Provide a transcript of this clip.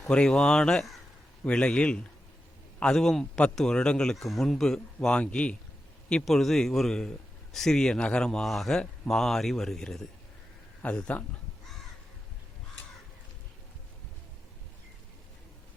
குறைவான விலையில், அதுவும் 10 வருடங்களுக்கு முன்பு வாங்கி இப்பொழுது ஒரு சிறிய நகரமாக மாறி வருகிறது. அதுதான்.